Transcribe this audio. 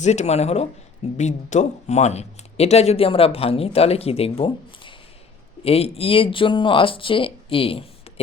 মানে হলো বিদ্যমান। এটা যদি আমরা ভাঙি তাহলে কি দেখব, এই ই এর জন্য আসছে এ।